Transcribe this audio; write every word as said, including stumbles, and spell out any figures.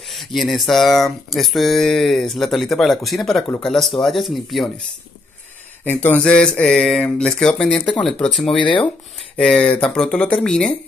Y en esta, esto es la tablita para la cocina para colocar las toallas y limpiones. Entonces, eh, les quedo pendiente con el próximo video. Eh, tan pronto lo termine.